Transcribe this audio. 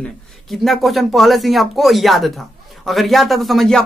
कितना क्वेश्चन पहले से ही आपको याद था? अगर याद था तो समझिए।